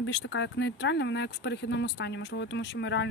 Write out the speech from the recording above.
Більш така як нейтральна, вона як в перехідному стані, можливо, тому що ми реально.